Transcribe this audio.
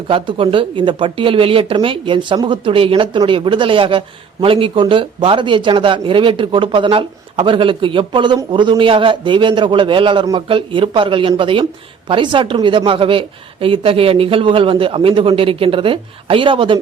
காத்துக்கொண்டு இந்த பட்டியல் வெளியேற்றமே என் சமூகத்துடைய இனத்தினுடைய விடுதலையாக முழங்கிக் கொண்டு பாரதிய ஜனதா நிறைவேற்றி கொடுப்பதனால் அவர்களுக்கு எப்பொழுதும் உறுதுணையாக தேவேந்திரகுல வேளாளர் மக்கள் இருப்பார்கள் என்பதையும் பறைசாற்றும் விதமாகவே இத்தகைய நிகழ்வுகள் வந்து அமைந்து கொண்டிருக்கின்றது. ஐராவதம்.